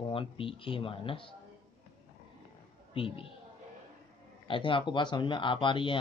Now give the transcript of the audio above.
Upon PA minus PB। I think आपको बात समझ में आ पा रही है।